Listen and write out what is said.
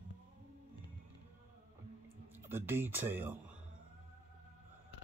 The detail.